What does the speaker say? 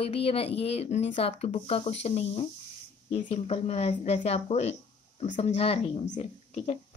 कोई भी ये मीन्स आपके बुक का क्वेश्चन नहीं है, ये सिंपल मैं वैसे आपको समझा रही हूँ सिर्फ, ठीक है।